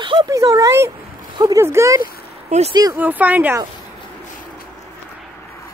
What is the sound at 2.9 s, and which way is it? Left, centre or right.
Speech, right.